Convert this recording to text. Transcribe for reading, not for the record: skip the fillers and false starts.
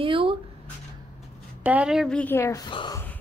You better be careful.